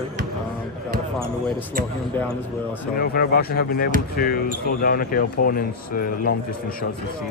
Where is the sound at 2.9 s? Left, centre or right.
Left.